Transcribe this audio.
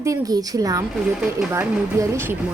দিন গিয়েছিলাম পুজোতে এবার মুদিয়ালি শিব।